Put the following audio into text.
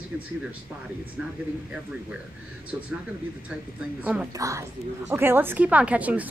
You can see they're spotty. It's not hitting everywhere. So it's not going to be the type of thing that's Oh my god. Okay, let's keep on catching.